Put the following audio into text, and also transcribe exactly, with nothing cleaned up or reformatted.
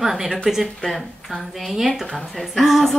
まあね、ろくじゅっぷんさんぜんえんとかのそういうセッション。